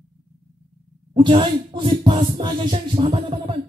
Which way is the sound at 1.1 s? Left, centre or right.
Right.